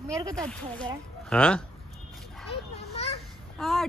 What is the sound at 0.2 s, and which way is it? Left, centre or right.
Speech, centre.